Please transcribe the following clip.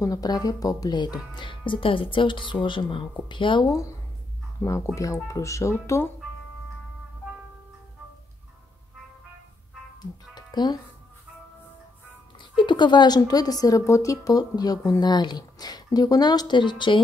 Го направя по-бледо. За тази цел ще сложа малко бяло, малко бяло плюс жълто. Ето така. И тук важното е да се работи по диагонали. Диагонал ще рече,